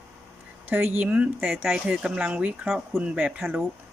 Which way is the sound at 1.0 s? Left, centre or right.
Centre.